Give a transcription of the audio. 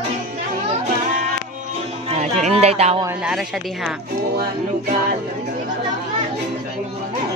Ah, si Inday tawon, naara siya diha.